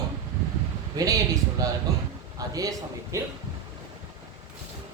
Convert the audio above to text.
வினையடி சொல்லாக இருக்கும். அதே சமயத்தில்.